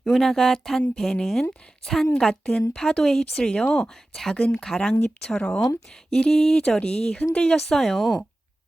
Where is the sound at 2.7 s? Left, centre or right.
Centre.